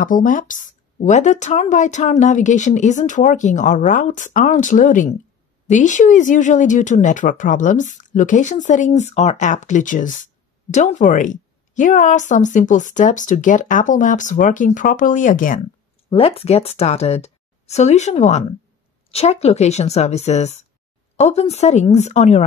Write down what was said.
Apple Maps? Whether turn-by-turn navigation isn't working or routes aren't loading. The issue is usually due to network problems, location settings, or app glitches. Don't worry. Here are some simple steps to get Apple Maps working properly again. Let's get started. Solution 1. Check location services. Open Settings on your